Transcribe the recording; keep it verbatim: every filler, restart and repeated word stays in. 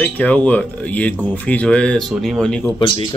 क्या हुआ, ये गूफी जो है सोनी मोनी को ऊपर देखा।